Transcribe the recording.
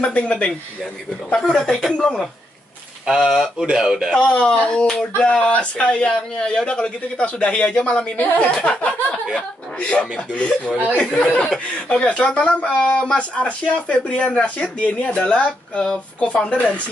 Penting, penting. Jangan gitu dong. Tapi udah taken belum loh? Udah. Oh, udah sayangnya. Ya udah kalau gitu kita sudahi aja malam ini. Ya, pamit dulu semuanya. Oke, selamat malam Mas Arsya Febrian Rashid. Dia ini adalah co-founder dan